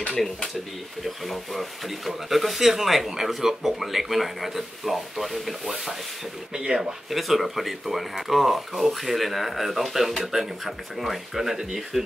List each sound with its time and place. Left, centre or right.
1.0 s speech: centre
6.5 s speech: centre
7.1 s speech: centre